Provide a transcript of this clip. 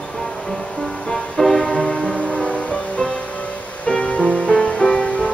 (no speech)